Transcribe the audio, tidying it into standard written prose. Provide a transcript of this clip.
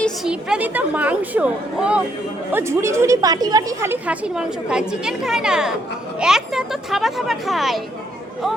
শিপ্রাদি তো মাংস, ও ও ঝুড়ি ঝুড়ি বাটি বাটি খালি খাসির মাংস খায়, চিকেন খায় না, এত এত থাবা থাবা খায়। ও।